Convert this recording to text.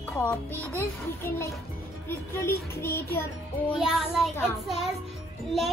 Copy this. You can like literally create your own Yeah, like stuff. It says, let.